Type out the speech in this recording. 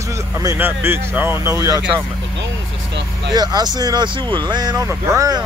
I mean, not bitch. I don't know who y'all talking about. Balloons and stuff. Like, yeah, I seen her. She was laying on the ground.